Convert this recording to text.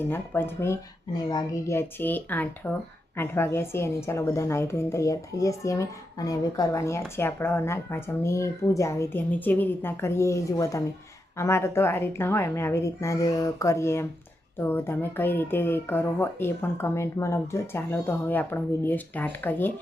નાગપંચમી અને વાગી ગયા છે 8, 8 વાગ્યા છે. અને ચાલો, બધા નાહી ધોઈને તૈયાર થઈ જશે અમે. અને હવે કરવાની આ છે આપણો નાગપાંચમની પૂજા. આવી રીતે અમે કેવી રીતના કરીએ એ જુઓ તમે. અમારે તો આ રીતના હોય, અમે આવી રીતના જ કરીએ એમ. તો તમે કઈ રીતે કરો હો એ પણ કમેન્ટમાં લખજો. ચાલો, તો હવે આપણો વીડિયો સ્ટાર્ટ કરીએ.